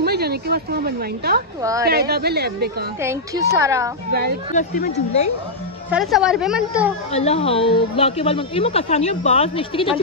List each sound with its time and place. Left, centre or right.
0.0 s speech: right
1.6 s a child's voice: centre
1.9 s a woman's voice: right
3.0 s a child's voice: centre
4.1 s a woman's voice: right
4.5 s speech: left
5.9 s a woman's voice: centre
7.1 s speech: centre